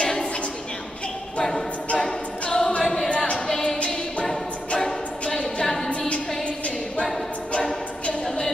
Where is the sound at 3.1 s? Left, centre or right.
Left.